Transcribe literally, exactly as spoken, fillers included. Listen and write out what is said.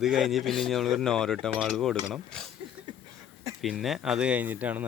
ഇത് കഴിഞ്ഞ് പിന്നെ നമ്മളൊരു നോറിട്ട വാൾവ് കൊടുക്കണം. പിന്നെ അത് കഴിഞ്ഞിട്ടാണ്.